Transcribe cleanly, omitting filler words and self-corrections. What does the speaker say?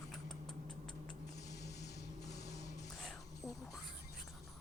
Oo, güzelmiş lan.